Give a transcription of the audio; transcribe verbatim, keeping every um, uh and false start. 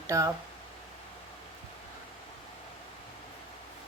Top.